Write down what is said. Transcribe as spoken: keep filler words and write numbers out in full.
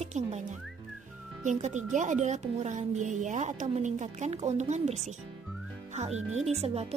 Yang banyak. Yang ketiga adalah pengurangan biaya atau meningkatkan keuntungan bersih. Hal ini disebabkan